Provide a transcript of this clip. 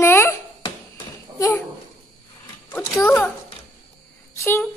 Ya. Udah. Sing.